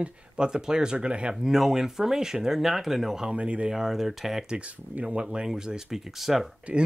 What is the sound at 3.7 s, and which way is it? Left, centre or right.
Speech, centre.